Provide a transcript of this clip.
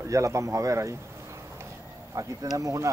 Ya las vamos a ver ahí. Aquí tenemos una.